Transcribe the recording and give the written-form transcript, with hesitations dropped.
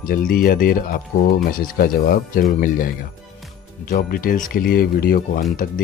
जल्दी या देर आपको मैसेज का जवाब ज़रूर मिल जाएगा। जॉब डिटेल्स के लिए वीडियो को अंत तक।